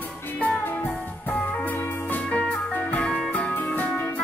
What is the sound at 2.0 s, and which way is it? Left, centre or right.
Music, left.